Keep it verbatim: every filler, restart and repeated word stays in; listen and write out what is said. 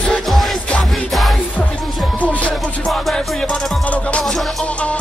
Że to jest kapitalizm. Takie duże, wąsiele, wąsiwane, wyjebane mam na loga, mama, że o, a.